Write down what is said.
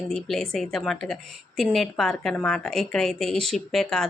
ఈ ప్లేస్ అయితే మట్టుగా తిన్నేటి పార్క్ అనమాట. ఇక్కడైతే ఈ షిప్పే కాదు.